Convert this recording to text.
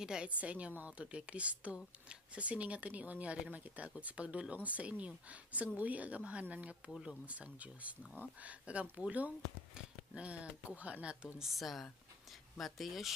Hidait sa inyo mga utod kay Kristo. Sa sini nga tinion, yari naman kita agud sa pagdulong sa inyo sang buhi agamahanan nga pulong sang Dios, no? Kag ang pulong nagkuha naton sa Mateo.